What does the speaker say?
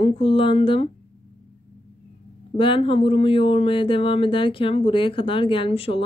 Un kullandım. Ben hamurumu yoğurmaya devam ederken buraya kadar gelmiş olan